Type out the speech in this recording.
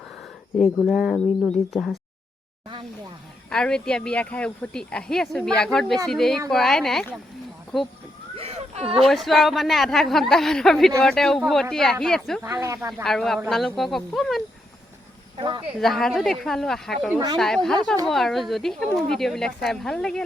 Regular আমি নদীত জাহাজ। আৰু এতিয়া বিয়া খাই উভতি আহি আছোঁ। বিয়া ঘৰত বেছি দেৰি কৰাই নাই, খুব গৈছোঁ আৰু মানে আধা ঘণ্টামানৰ ভিতৰতে উভতি আহি আছোঁ। আৰু আপোনালোকক অকণমান জাহাজো দেখুৱালোঁ। আশা কৰোঁ চাই ভাল পাব আৰু যদিহে মোৰ ভিডিঅ'বিলাক চাই ভাল লাগে।